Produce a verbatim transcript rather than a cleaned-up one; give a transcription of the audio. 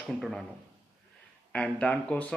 కుంటున్నాను. And దానికోసం.